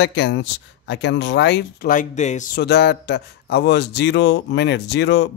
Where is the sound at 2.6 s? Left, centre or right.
Left.